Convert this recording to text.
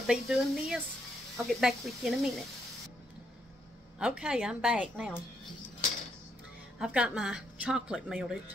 Be doing this. I'll get back with you in a minute. Okay, I'm back now. I've got my chocolate melted.